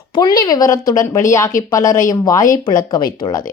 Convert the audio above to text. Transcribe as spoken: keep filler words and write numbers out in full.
புள்ளி விவரத்துடன் வெளியாகி பலரையும் வாயை பிளக்க வைத்துள்ளது.